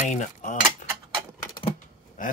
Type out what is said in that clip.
Up.